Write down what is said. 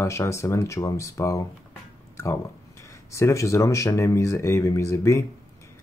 אפשר לסמן את תשובה מספר 4. שים לב שזה לא משנה מי זה A ומי זה B.